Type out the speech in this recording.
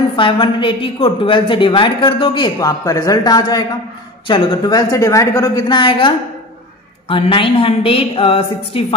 580 को 12 से डिवाइड कर दोगे तो आपका रिजल्ट आ जाएगा। चलो तो 12 से डिवाइड करो, कितना आएगा? 965।